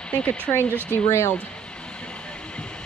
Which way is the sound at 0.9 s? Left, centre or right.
Left.